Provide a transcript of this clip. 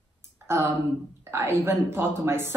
I even thought to myself,